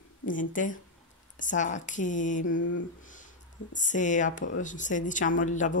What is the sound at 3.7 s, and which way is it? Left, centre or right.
Speech, left.